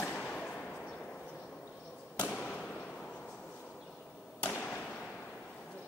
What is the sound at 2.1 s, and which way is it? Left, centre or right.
Basketball bounce, left.